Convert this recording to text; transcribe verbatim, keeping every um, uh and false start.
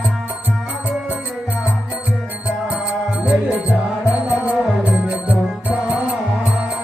జాడల గోరును కొంత.